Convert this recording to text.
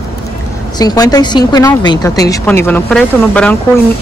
55,90. Tem disponível no preto, no branco e